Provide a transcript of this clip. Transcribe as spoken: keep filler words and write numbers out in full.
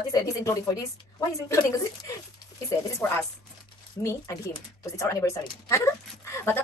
He said he's including for this. Why is he including? Because he said this is for us. Me and him. Because it's our anniversary. But